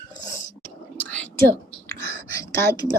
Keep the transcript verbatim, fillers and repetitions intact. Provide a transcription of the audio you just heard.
જો, kalau kita.